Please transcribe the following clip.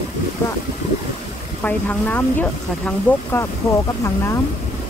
ก็ไปทางน้ำเยอะค่ะ ทางบกก็พอกับทางน้ำ